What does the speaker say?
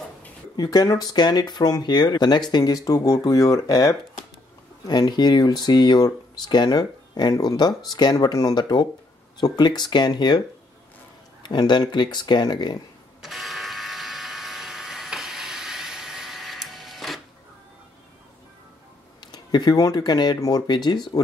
You cannot scan it from here. The next thing is to go to your app, and here you will see your scanner and on the scan button on the top. So click scan here and then click scan again. If you want, you can add more pages.